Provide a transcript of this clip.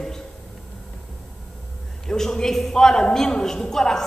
Eu joguei fora Minas do coração.